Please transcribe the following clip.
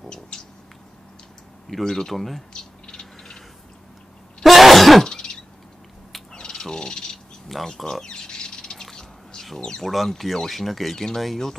ういろいろとね、そう、なんか、そう、ボランティアをしなきゃいけないよと。